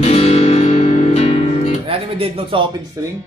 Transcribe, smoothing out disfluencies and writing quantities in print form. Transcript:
Natin may dead note sa open string.